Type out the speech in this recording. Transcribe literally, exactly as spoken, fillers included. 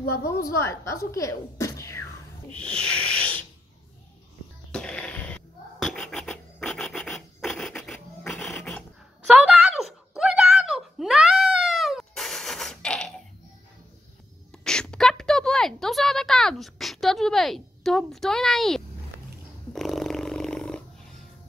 Lá vamos nós, passa o quê? Soldados, cuidado! Não! Capitão Blade, estão sendo atacados. Tá tudo bem, tô, tô indo aí.